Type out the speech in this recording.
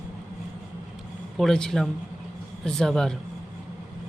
পড়েছিলাম জাবার।